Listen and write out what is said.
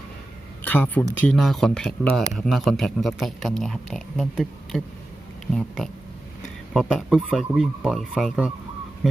ค่าฝุ่นที่หน้า contact ได้ครับ หน้า contact มันจะแตะกันไงครับ แตะนั่นตึ๊บตึ๊บ นะครับแตะ พอแตะปุ๊บไฟก็วิ่งปล่อยไฟก็ไม่